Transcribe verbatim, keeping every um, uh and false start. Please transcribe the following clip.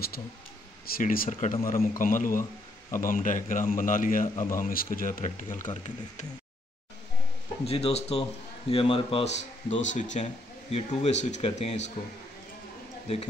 दोस्तों, CD circuit हमारा मुकम्मल हुआ। अब हम डायग्राम बना लिया, अब हम इसको जो है प्रैक्टिकल करके देखते हैं। जी दोस्तों, ये हमारे पास दो स्विच हैं, ये two way switch कहते हैं इसको। देखें।